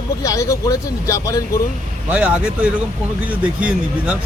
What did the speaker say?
কি আগে কেউ করেছেন? যা পারেন করুন। ভাই, আগে তো এরকম কোনো কিছু দেখিয়ে নি। বিধানসভা।